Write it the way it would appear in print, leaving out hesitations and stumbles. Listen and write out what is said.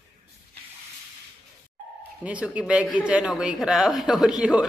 निशु की बैग की चैन हो गई खराब और ये हो।